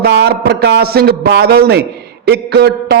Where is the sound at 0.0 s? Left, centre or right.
Right.